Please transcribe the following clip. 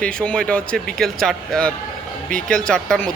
সেই সময়টা হচ্ছে বিকেল 4টার মধ্যে।